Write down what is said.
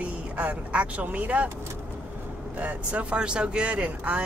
The actual meetup. But so far so good, and I